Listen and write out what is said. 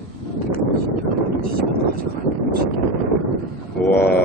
신기하네. 뒤집어서 가져가는 게 신기하네. 와.